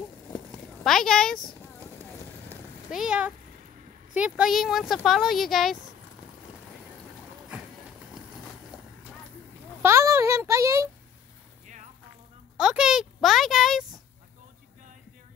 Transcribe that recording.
Bye, guys. See ya. See if Goying wants to follow you guys. Follow him, Goying. Yeah, I'll follow them. Okay, bye, guys.